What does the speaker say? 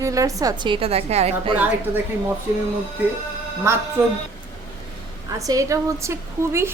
Jewellers আছে, এটা দেখায় আরেকটা। তারপরে আরেকটা দেখাই মপসিনের মধ্যে মাত্র। আচ্ছা, এটা হচ্ছে খুবই